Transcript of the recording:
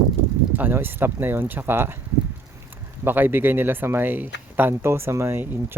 Ano, stop na yon, tsaka baka ibigay nila sa may Tanto, sa may Incheon.